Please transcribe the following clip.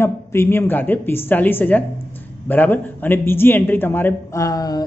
Premium ખાતે 45,000, બરાબર? અને બીજી એન્ટ્રી તમારે.